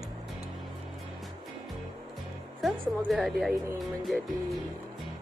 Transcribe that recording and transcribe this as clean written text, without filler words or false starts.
So, semoga hadiah ini menjadi